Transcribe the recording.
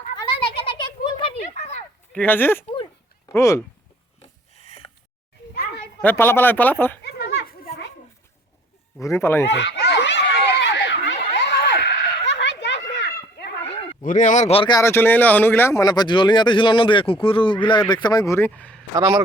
কি খাচ্ছিস? ফুল। এ পালা পালা পালা পালা, ঘুরি পালাই। ঘুরি আমার ঘরকে আরো চলে এলো হনুগুলা, মানে জলি যাতে ছিল অন্য দিকে, কুকুর গুলা দেখতে পাই ঘুরি আর আমার।